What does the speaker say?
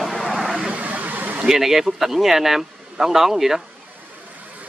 Ghe này ghe Phước Tỉnh nha anh em, đón đón gì đó.